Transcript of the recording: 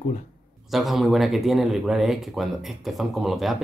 Otra cosa muy buena que tiene el auricular es que son como los de Apple.